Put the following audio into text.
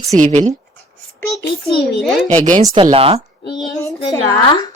Evil Speaks evil against the law. Against the law.